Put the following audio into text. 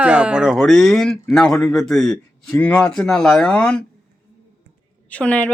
তারপরে হরিণ না, হরিণ করতে সিংহ আছে না লায়ন? সোনাইয়ের।